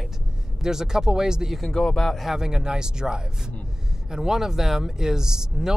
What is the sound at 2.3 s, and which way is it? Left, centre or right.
Speech, centre.